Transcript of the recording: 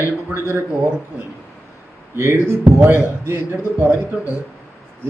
അയ്യപ്പ പണിക്കരൊക്കെ ഓർക്കുമല്ലോ, എഴുതി പോയതാണ്. ഇത് എന്റെ അടുത്ത് പറഞ്ഞിട്ടുണ്ട്. ഇത്.